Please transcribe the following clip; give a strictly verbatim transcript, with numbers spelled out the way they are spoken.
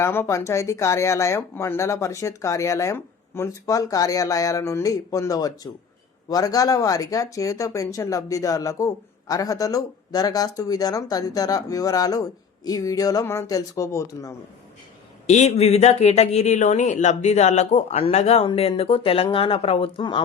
గ్రామ పంచాయతీ కార్యాలయం, మండల పరిషత్ కార్యాలయం, మున్సిపల్ కార్యాలయాల నుండి పొందవచ్చు. వర్గాల వారీగా చేయూత పెన్షన్ లబ్ధిదారులకు అర్హతలు, దరఖాస్తు విధానం తదితర వివరాలు ఈ వీడియోలో మనం తెలుసుకోబోతున్నాము. ఈ వివిధ కేటగిరీలోని లబ్ధిదారులకు అండగా ఉండేందుకు తెలంగాణ ప్రభుత్వం.